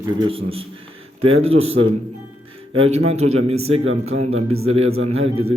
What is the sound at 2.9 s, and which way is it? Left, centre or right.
A man's voice, right.